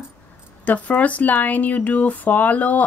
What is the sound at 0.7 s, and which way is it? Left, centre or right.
A woman's voice, left.